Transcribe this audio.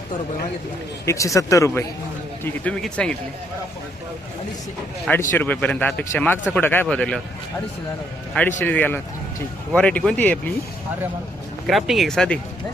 रुपये मागितला. 170 रुपये. ठीक आहे. तुम्ही किती सांगितले? 250. 250 रुपयेपर्यंत अपेक्षा. मागचा कुठं काय भाव दिला होता? 250 झाला. 250 गेला होता. ठीक. व्हरायटी कोणती आहे आपली? अरे. क्राफ्टिंग आहे का साधी?